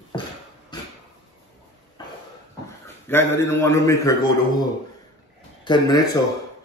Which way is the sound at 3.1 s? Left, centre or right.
Centre.